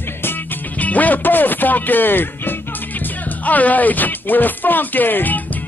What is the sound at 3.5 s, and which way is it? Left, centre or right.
Speech, left.